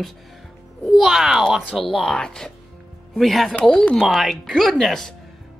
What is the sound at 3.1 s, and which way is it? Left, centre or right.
Speech, centre.